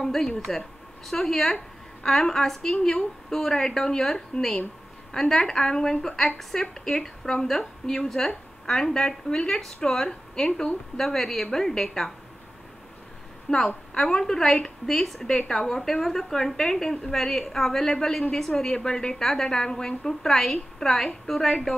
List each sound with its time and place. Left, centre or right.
0.0 s a woman's voice: centre
13.5 s a woman's voice: left
18.8 s a woman's voice: centre